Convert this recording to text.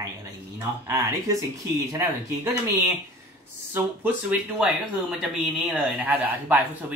อะไรอย่างนี้เนาะนี่คือเสียง clean channel เสียง clean ก็จะมี foot switch ด้วยก็คือมันจะมีนี่เลยนะฮะเดี๋ยวอธิบาย foot switch.